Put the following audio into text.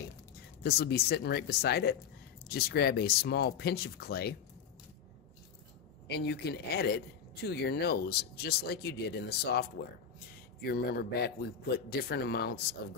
This will be sitting right beside it. Just grab a small pinch of clay and you can add it to your nose just like you did in the software. If you remember back, we put different amounts of